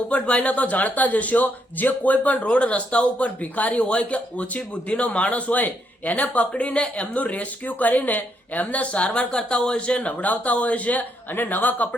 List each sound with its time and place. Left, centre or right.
0.1 s a man's voice: left